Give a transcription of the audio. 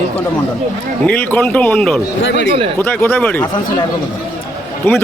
নীলকণ্ঠ মণ্ডল। কোথায় কোথায় বাড়ি? তুমি?